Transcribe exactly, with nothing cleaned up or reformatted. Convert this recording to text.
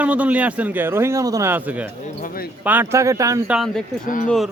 মতন নিয়ে আসছেন কে? রোহিঙ্গার মতন হয়ে আছে কে? পাট থাকে টান টান, দেখতে সুন্দর।